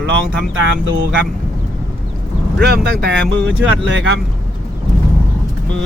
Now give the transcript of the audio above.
ลองทำตามดูครับ เริ่มตั้งแต่มือเชือดเลยครับ มือ